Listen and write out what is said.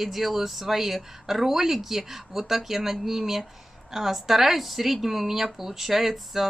Я делаю свои ролики, вот так я над ними стараюсь. В среднем у меня получается